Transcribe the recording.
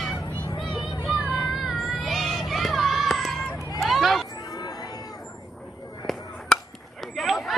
Go! There you go.